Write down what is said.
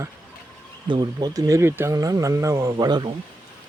இந்த ஒரு போத்து மாரி வச்சாங்கன்னா நல்லா வளரும்.